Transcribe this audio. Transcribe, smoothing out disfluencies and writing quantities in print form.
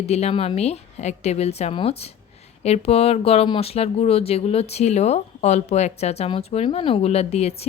দিলাম আমি 1 টেবিল চামচ। এরপর গরম মশলার গুঁড়ো যেগুলো ছিল অল্প 1 চা চামচ পরিমাণ ওগুলো দিয়েছি।